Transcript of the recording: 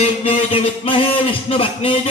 దేవ్యై చ విద్మహే విష్ణుపత్ని.